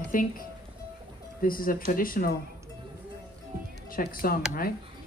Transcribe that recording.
I think this is a traditional Czech song, right?